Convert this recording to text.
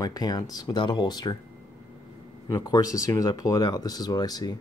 My pants without a holster. And of course, as soon as I pull it out, this is what I see.